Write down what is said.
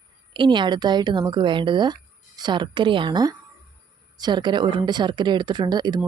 ഇനി അടുത്തായിട്ട് നമുക്ക് വേണ്ടത് ശർക്കരയാണ്. ശർക്കര ഉരുണ്ട ശർക്കര എടുത്തിട്ടുണ്ട്. ഇത്.